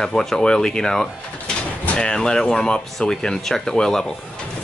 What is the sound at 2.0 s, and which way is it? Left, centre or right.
Speech, centre.